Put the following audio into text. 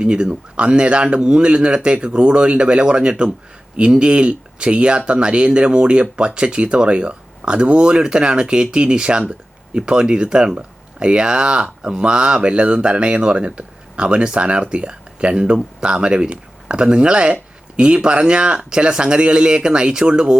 വിരിഞ്ഞിരുന്നു. അന്ന് ഏതാണ്ട് മൂന്നിലൊന്നിടത്തേക്ക് ക്രൂഡ് ഓയിലിന്റെ വില കുറഞ്ഞിട്ടും ഇന്ത്യയിൽ ചെയ്യാത്ത നരേന്ദ്രമോദിയെ പച്ച ചീത്ത പറയുക. അതുപോലൊരുത്തനാണ് KT Nishanth. ഇപ്പോൾ അവന്റെ ഇരുത്തുണ്ട്, അയ്യാ അമ്മാ വല്ലതും തരണേ എന്ന് പറഞ്ഞിട്ട് അവന് സ്ഥാനാർത്ഥിയാണ്. രണ്ടും താമര വിരിഞ്ഞു. അപ്പം നിങ്ങളെ ഈ പറഞ്ഞ ചില സംഗതികളിലേക്ക് നയിച്ചുകൊണ്ട് പോകും.